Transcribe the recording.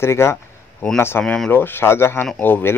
ఉన్న సమయంలో షాజహాన్ ఓ.